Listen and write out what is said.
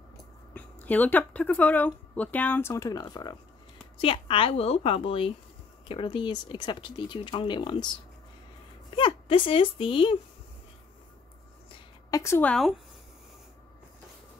He looked up, took a photo, looked down, someone took another photo. So yeah, I will probably get rid of these, except the two Jongdae ones. But yeah, this is the EXO-L.